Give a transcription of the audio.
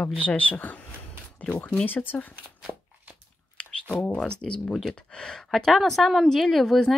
Ближайших 3 месяцев. Что у вас здесь будет? Хотя на самом деле, вы знаете,